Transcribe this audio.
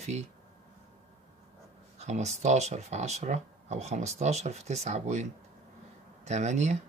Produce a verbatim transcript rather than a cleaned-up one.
في خمستاشر في عشرة أو خمستاشر في تسعة point تمانية.